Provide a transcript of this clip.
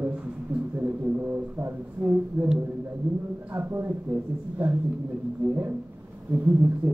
Εκεί που θέλετε εδώ στα δεν μπορεί να γίνουν αποδεκτές. Εσύ κάθεσαι εκεί με την GM, εκεί που ξέρεις.